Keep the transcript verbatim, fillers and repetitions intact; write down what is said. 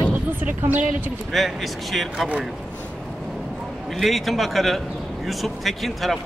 Uzun süre kamerayla çekecek. Ve Eskişehir kamuoyu. Milli Eğitim Bakanı Yusuf Tekin tarafından.